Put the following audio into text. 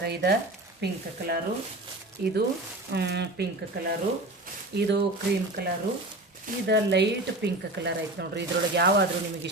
ಇದು pink colour, ಇದು pink colour, ಇದು ಕ್ರೀಮ್ ಕಲರು, ಇದು light pink colour ಐತೆ ನೋಡ್ರಿ. ಇದ್ರೊಳಗೆ ಯಾವಾದರೂ ನಿಮಗೆ.